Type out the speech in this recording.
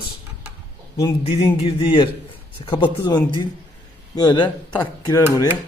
Bunun dilin girdiği yer. Mesela kapattığı zaman dil böyle tak girer buraya.